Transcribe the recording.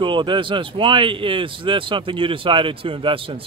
School of Business. Why is this something you decided to invest in?